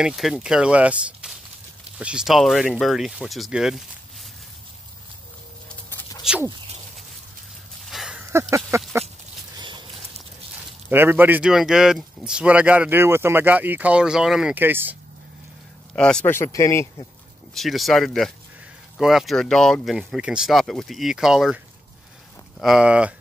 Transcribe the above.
Penny couldn't care less, but she's tolerating Birdie, which is good. But everybody's doing good. This is what I got to do with them. I got e-collars on them in case, especially Penny, if she decided to go after a dog, then we can stop it with the e-collar.